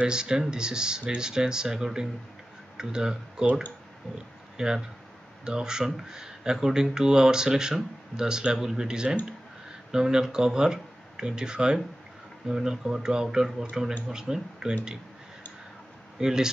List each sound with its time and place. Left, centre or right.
0.0 s speech: centre
4.6 s speech: centre
16.2 s speech: centre